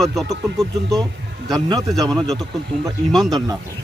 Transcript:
যতক্ষণ পর্যন্ত জান্নাতে যাবে না যতক্ষণ তোমরা ইমানদার না হও।